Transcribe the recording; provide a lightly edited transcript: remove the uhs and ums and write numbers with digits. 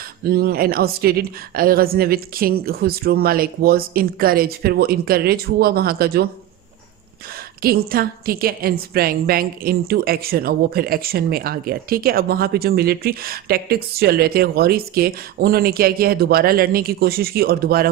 And ousted Ghaznavid king Khusro Malik was encouraged, फिर वो encourage हुआ वहाँ का जो किंग था, ठीक है, and sprang back into action, और वो फिर एक्शन में आ गया, ठीक है। अब वहाँ पे जो मिलिट्री टैक्टिक्स चल रहे थे गौरीज के, उन्होंने क्या किया है, दोबारा लड़ने की कोशिश की और दोबारा।